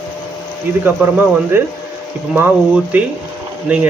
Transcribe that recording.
இதுக்கப்புறமா வந்து இப்போ மாவு ஊற்றி நீங்கள்.